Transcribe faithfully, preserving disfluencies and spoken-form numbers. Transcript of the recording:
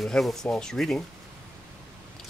You'll have a false reading.